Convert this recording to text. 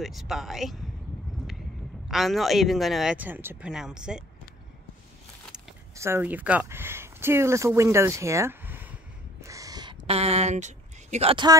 It's by. I'm not even going to attempt to pronounce it. So you've got two little windows here, and you've got a